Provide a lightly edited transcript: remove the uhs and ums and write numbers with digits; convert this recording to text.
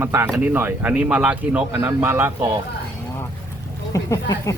มันต่างกันนิดหน่อย อันนี้มะระขี้นก อันนั้นมะละกอ อ๋อ